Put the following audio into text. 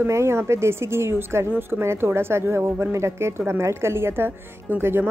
तो मैं यहाँ पे देसी घी यूज़ कर रही हूँ, उसको मैंने थोड़ा सा जो है ओवन में रख के थोड़ा मेल्ट कर लिया था, क्योंकि जमा।